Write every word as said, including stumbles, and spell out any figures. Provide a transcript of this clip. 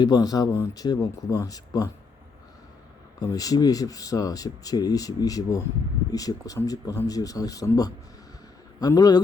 일 번, 사 번, 칠 번, 구 번, 십 번. 그러면 십이, 십사, 십칠, 이십, 이십오, 이십구, 삼십 번, 삼십이, 사십삼 번. 아니, 물론 여기.